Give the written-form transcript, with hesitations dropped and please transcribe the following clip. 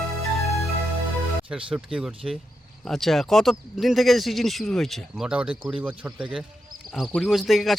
মাছের শুটকি করছি। আচ্ছা, কত দিন থেকে সিজন শুরু হয়েছে? মোটামুটি 20 বছর থেকে। 20 বছর থেকে কাজ।